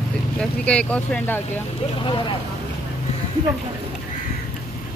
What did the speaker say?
रफ़ी का एक और फ्रेंड आ गया।